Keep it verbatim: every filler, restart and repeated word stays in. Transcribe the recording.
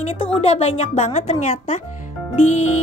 Ini tuh udah banyak banget ternyata di.